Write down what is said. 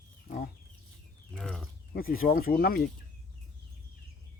เอา เออ มันสิ20น้ำอีก